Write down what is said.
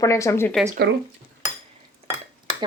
પણ એક ચમચી ટેસ્ટ કરું.